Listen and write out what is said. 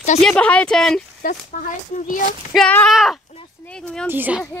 Hier behalten. Das behalten wir. Ja! Und das legen wir uns hier hin.